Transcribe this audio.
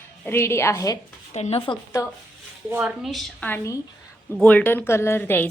Ready आहेत. त्यांना फक्त वॉर्निश आणि गोल्डन कलर द्यायचा.